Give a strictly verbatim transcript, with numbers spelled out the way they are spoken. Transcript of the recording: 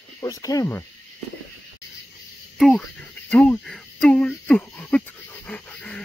Where's the camera? Do, do, do, do.